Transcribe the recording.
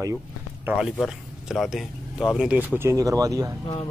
भाइयों ट्राली पर चलाते हैं। तो आपने तो इसको चेंज करवा दिया है। हाँ।